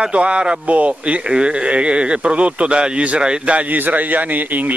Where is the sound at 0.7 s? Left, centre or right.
Right.